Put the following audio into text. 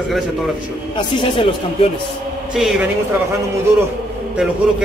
Gracias a toda la afición. Así se hacen los campeones. Sí, venimos trabajando muy duro. Te lo juro que.